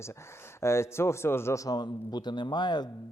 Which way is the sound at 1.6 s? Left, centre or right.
Left.